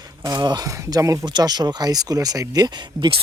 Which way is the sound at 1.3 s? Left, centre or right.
Right.